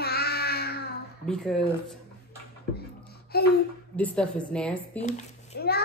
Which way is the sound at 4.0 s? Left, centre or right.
Centre.